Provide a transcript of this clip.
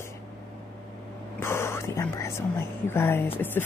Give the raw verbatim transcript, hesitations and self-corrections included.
The Empress, oh my, you guys, it's the